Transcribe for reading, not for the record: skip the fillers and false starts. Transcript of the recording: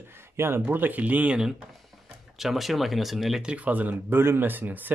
Yani buradaki linyenin, çamaşır makinesinin elektrik fazının bölünmesinin